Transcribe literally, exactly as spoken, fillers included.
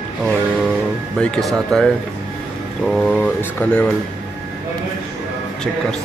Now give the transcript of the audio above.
और भाई के साथ आए तो इसका लेवल चेक कर।